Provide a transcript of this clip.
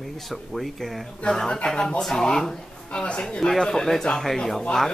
美術會嘅牡丹展。呢一幅呢就係楊畫。